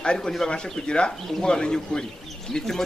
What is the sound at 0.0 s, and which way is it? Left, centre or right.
A man's voice, left.